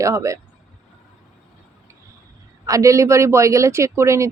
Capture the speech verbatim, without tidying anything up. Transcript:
হবে। আর delivery boy গেলে check করে নিতে।